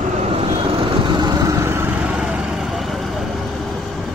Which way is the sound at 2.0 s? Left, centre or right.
Centre.